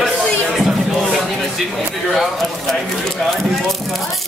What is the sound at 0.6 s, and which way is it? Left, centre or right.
Speech, centre.